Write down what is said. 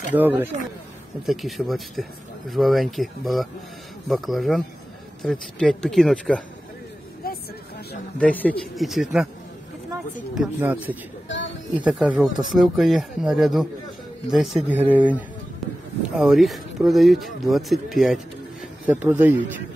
Добре. Ось такі ще, бачите, жвавенький баклажан. 35, пекіночка. 10 і цвітна? 15. 15. І така жовта сливка є на ряду 10 гривень. А оріх продають 25. Це продають.